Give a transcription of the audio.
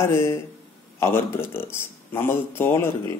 யாரு? அவர் பிரதர்ஸ், நமது தோழர்கள்.